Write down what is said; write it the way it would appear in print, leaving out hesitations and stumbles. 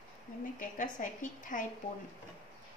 แล้วแม่ไก่ก็ใส่พริกไทยป่น